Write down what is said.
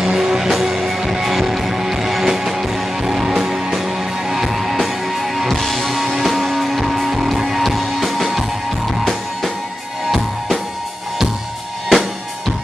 (no speech)